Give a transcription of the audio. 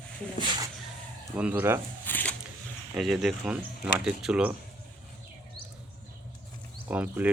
বন্ধুরা, এই যে দেখুন মাটির চুলো কমপ্লিট।